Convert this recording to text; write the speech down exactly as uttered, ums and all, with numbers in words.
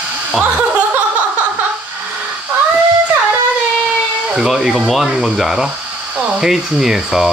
어. 아, 잘하네. 그거 이거 뭐 하는 건지 알아? 어. 헤이지니에서.